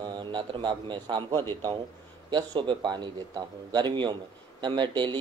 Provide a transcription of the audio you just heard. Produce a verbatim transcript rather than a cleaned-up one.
ना तो मैं मैं शाम को देता हूँ या सुबह पानी देता हूँ। गर्मियों में ना मैं डेली।